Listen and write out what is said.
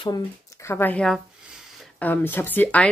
Vom Cover her. Ich habe sie